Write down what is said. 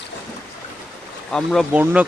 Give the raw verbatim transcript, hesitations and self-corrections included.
আমরা বন্যা।